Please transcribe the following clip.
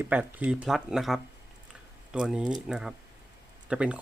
8P Plus นะครับ ตัวนี้นะครับ จะเป็น